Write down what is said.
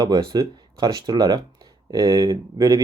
Boyası karıştırılarak böyle bir